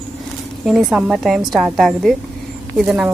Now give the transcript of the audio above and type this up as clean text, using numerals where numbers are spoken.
இனி summer time start ஆகுது. இதை நம்ம.